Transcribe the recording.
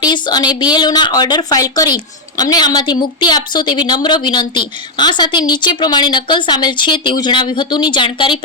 અને બીએલઓના order file કરી અમને આમાંથી મુક્તિ આપશો તેવી નમ્ર વિનંતી. આ સાથે નીચે પ્રમાણે નકલ સામેલ છે તેવું જણાવ્યું હતું. ની જાણકારી.